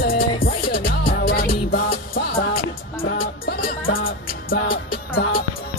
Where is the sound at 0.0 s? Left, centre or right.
Left.